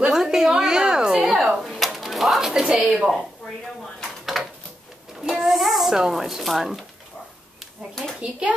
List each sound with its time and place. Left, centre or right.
0.1 s a sound: centre
1.6 s typewriter: centre
2.5 s a woman's voice: centre
4.4 s a sound: centre
5.2 s speech: centre
8.2 s a child's voice: right